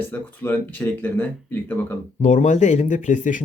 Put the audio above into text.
Kutuların içeriklerine birlikte bakalım. Normalde elimde PlayStation